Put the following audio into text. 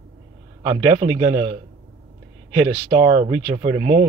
I'm definitely gonna hit a star reaching for the moon.